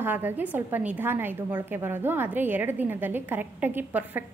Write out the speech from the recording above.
ಹಾಗಾಗಿ ಸ್ವಲ್ಪ ನಿಧಾನ ಇದು ಮೊಳಕೆ ಬರೋದು. ಆದರೆ 2 ದಿನದಲ್ಲಿ ಕರೆಕ್ಟಾಗಿ ಪರ್ಫೆಕ್ಟ್.